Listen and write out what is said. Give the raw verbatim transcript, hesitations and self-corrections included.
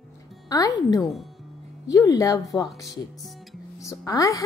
I know you love worksheets, so I